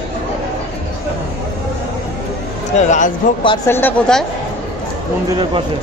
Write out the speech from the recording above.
রাজভোগ পার্সেলটা কোথায়? মন্দিরের পাশে।